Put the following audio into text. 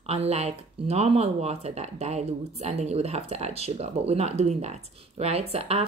Unlike normal water that dilutes and then you would have to add sugar, but we're not doing that, right? So